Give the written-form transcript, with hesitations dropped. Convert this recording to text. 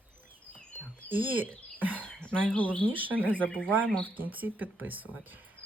Так. І найголовніше, не забуваємо в кінці підписувати.